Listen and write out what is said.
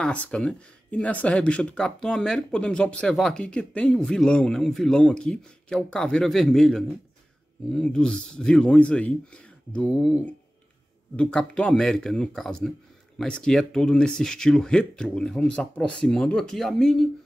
Casca, né? E nessa revista do Capitão América podemos observar aqui que tem o vilão, né? Um vilão aqui que é o Caveira Vermelha, né? Um dos vilões aí do Capitão América, no caso, né? Mas que é todo nesse estilo retrô, né? Vamos aproximando aqui a mini.